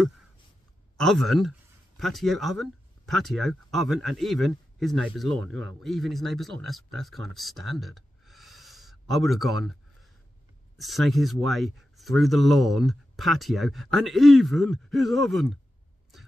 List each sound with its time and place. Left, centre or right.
0.9 s speech: centre
10.8 s speech: centre